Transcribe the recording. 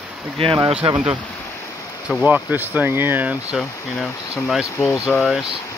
Again, I was having to walk this thing in, so, you know, some nice bullseyes.